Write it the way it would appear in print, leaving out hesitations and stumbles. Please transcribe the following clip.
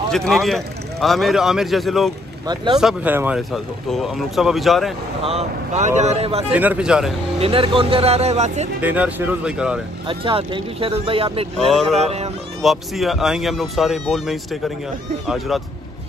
जितने भी हैं, आमिर जैसे लोग मतलब सब है हमारे साथ। तो हम लोग सब अभी जा रहे हैं। हाँ, कहाँ जा रहे हैं? डिनर पे जा रहे हैं। डिनर कौन करा रहा है वासिद? डिनर शेरोज भाई करा रहे हैं। अच्छा, thank you Sheroz भाई, आपने और वापसी आएंगे हम लोग सारे, बोल में ही स्टे करेंगे आज रात।